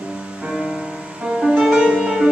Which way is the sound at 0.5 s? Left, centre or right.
Centre.